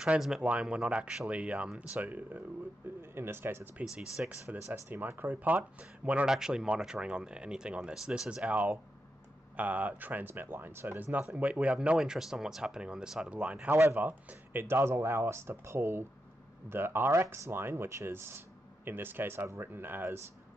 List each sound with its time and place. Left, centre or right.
0.4 s speech: centre
3.0 s speech: right
3.8 s speech: centre
4.5 s speech: right
6.2 s speech: centre
8.5 s speech: right
12.0 s speech: centre
13.9 s speech: right